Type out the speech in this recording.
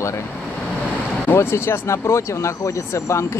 Вот сейчас напротив находится банк.